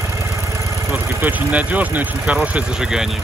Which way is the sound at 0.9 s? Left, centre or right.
Right.